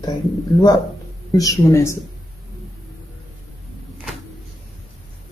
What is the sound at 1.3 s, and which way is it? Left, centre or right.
Speech, centre.